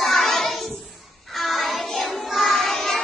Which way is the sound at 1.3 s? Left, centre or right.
Centre.